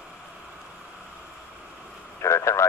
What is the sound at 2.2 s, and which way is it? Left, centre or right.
Vehicle, left.